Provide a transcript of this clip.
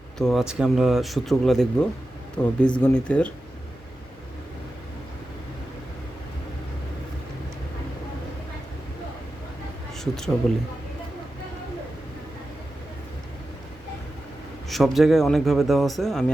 তো আজকে আমরা সূত্রগুলো দেখব। তো বীজগণিতের সূত্রাবলী সব জায়গায় অনেকভাবে দেওয়া আছে, আমি